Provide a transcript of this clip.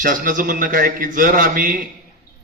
शासनाचं म्हणणं काय की जर आम्ही